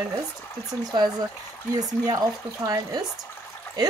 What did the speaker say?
Ist, beziehungsweise wie es mir aufgefallen ist.